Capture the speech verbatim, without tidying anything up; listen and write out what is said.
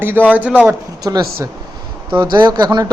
দেওয়া হয়েছিল, আবার চলে এসছে। তো যাই হোক, এখন একটু।